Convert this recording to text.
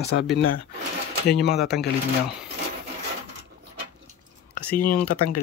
Sabi na, yan yung mga tatanggalin nyo. Kasi yun yung tatanggalin.